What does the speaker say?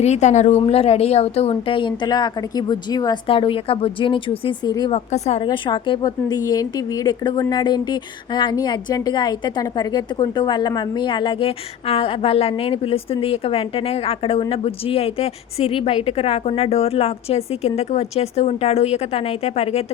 సిరి తన రూమ్లో రెడీ అవుతూ ఉంటే ఇంతలో అక్కడికి బుజ్జి వస్తాడు. ఇక బుజ్జిని చూసి సిరి ఒక్కసారిగా షాక్ అయిపోతుంది. ఏంటి వీడు ఎక్కడ ఉన్నాడేంటి అని అర్జెంటుగా అయితే తను పరిగెత్తుకుంటూ వాళ్ళ మమ్మీ అలాగే వాళ్ళ అన్నయ్యని పిలుస్తుంది. ఇక వెంటనే అక్కడ ఉన్న బుజ్జి అయితే సిరి బయటకు రాకుండా డోర్ లాక్ చేసి కిందకి వచ్చేస్తూ ఉంటాడు. ఇక తనైతే పరిగెత్తు.